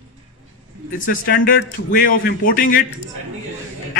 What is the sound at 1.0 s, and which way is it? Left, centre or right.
A man's voice, left.